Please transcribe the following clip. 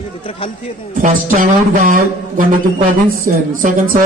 First time out by Gandaki Province and second.